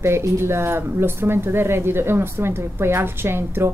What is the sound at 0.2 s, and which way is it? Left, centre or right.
Speech, right.